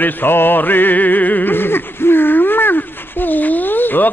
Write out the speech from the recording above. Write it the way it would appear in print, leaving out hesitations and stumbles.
Sorry. மாமா, please.